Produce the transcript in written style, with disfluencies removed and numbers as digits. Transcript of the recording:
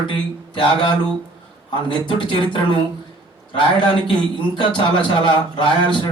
త్యాగాలు, ఆ నెత్తుటి చరిత్రను రాయడానికి ఇంకా చాలా చాలా రాయాల్సిన.